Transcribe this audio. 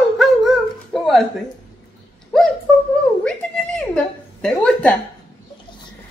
¿Cómo hace? ¿Viste qué lindo? ¿Te gusta?